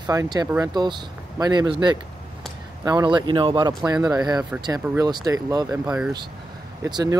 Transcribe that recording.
Find Tampa Rentals. My name is Nick, and I want to let you know about a plan that I have for Tampa Real Estate Love Empires. It's a new